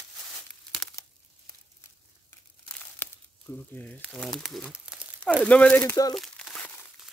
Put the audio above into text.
Creo que estaba algo. Ay, no me dejen solo.